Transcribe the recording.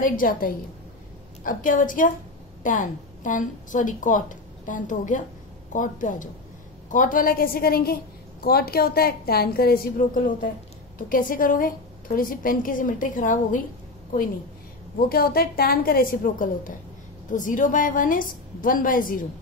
Direct जाता है ये। अब क्या बच गया? Tan, tan sorry cot, tan तो हो गया, कॉट पे आ जाओ। कॉट वाला कैसे करेंगे? कॉट क्या होता है? टैन का रेसिप्रोकल होता है। तो कैसे करोगे? थोड़ी सी पेन की सिमेट्री खराब हो गई, कोई नहीं। वो क्या होता है? टैन का रेसिप्रोकल होता है। तो 0 by 1 is 1 by 0।